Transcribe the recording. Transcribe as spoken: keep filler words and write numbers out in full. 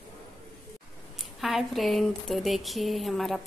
Hi friend, तो देखिए हमारा।